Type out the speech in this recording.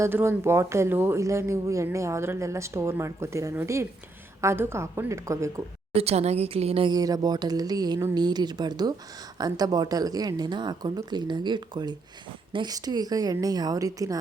ಯಾವುದಾದ್ರೂ ಒಂದು ಬಾಟಲು ಇಲ್ಲ ನೀವು ಎಣ್ಣೆ ಯಾವುದ್ರಲ್ಲೆಲ್ಲ ಸ್ಟೋರ್ ಮಾಡ್ಕೋತೀರ ನೋಡಿ, ಅದಕ್ಕೆ ಹಾಕ್ಕೊಂಡು ಇಟ್ಕೋಬೇಕು. ಇದು ಚೆನ್ನಾಗಿ ಕ್ಲೀನಾಗಿ ಇರೋ ಬಾಟಲಲ್ಲಿ ಏನು ನೀರು ಇರಬಾರ್ದು ಅಂತ ಬಾಟಲ್ಗೆ ಎಣ್ಣೆನ ಹಾಕ್ಕೊಂಡು ಕ್ಲೀನಾಗಿ ಇಟ್ಕೊಳ್ಳಿ. ನೆಕ್ಸ್ಟ್ ಈಗ ಎಣ್ಣೆ ಯಾವ ರೀತಿ.